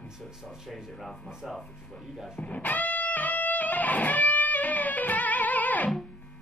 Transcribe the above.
And sort of changed it around for myself, which is what you guys should do.